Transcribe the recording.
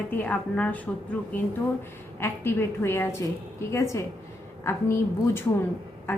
আপনার শত্রু কিন্তু অ্যাক্টিভেট হয়ে আছে, ঠিক আছে? আপনি বুঝুন।